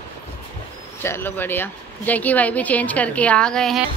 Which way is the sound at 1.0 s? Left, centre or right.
Centre.